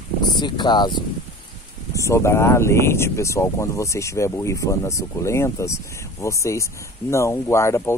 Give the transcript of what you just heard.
Se caso sobrar leite, pessoal, quando você estiver borrifando as suculentas, vocês não guardam para